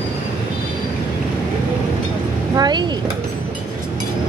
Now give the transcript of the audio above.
भाई।